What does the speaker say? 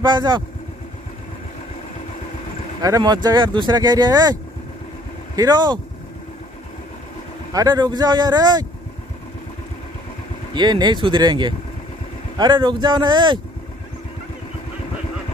आ जाओ। अरे मत जाओ यार, दूसरा क्या एरिया है हीरो। अरे रुक जाओ यार, ये नहीं सुधरेंगे। अरे रुक जाओ ना।